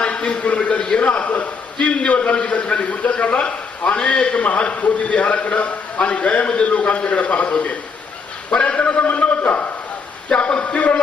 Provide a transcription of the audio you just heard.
3 kilometre येणं असं 3 दिवस आम्ही त्या ठिकाणी मोर्चा काढला. अनेक महाबोधी विहाराकडं आणि गयामध्ये लोक आमच्याकडे पाहत होते. बऱ्याच जणांचं म्हणणं होतं की आपण तीव्र.